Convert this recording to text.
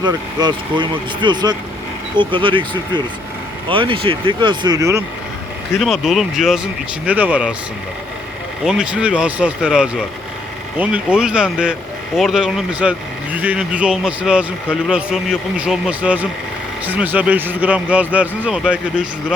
Kadar gaz koymak istiyorsak o kadar eksiltiyoruz. Aynı şey, tekrar söylüyorum, klima dolum cihazın içinde de var aslında. Onun içinde de bir hassas terazi var. O yüzden de orada onun mesela yüzeyinin düz olması lazım, kalibrasyonun yapılmış olması lazım. Siz mesela 500 gram gaz dersiniz ama belki de 500 gram.